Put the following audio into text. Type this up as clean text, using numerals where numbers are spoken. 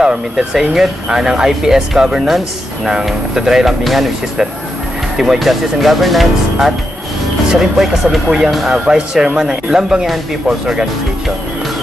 Or Minted sa Inged ng IPS Governance ng Tudray Lambingan, which is the Timuay Justice and Governance, at siya rin po ay kasalukuyang Vice Chairman ng Lambangian People's Organization.